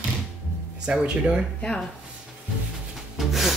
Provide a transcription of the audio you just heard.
Is that what you're doing? Yeah.